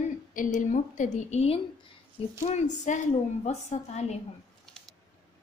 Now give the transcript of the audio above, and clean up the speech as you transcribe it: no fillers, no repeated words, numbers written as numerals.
للمبتدئين يكون سهل ومبسط عليهم.